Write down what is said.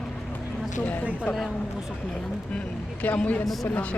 Mga sulfur pala yung umuusok na yan. Kaya amoy ano pala siya.